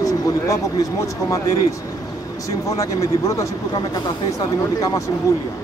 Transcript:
Συμβολικό αποκλεισμό της Χωματερής, σύμφωνα και με την πρόταση που είχαμε καταθέσει στα δημοτικά μας συμβούλια.